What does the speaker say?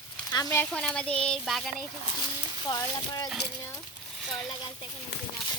আমরা এখন আমাদের বাগানে এসেছি করলা পাড়ার জন্য, করলা গাছ দেখানোর জন্য।